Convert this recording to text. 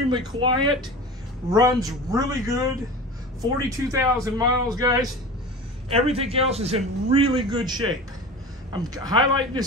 Extremely quiet, runs really good. 42,000 miles, guys. Everything else is in really good shape. I'm highlighting this.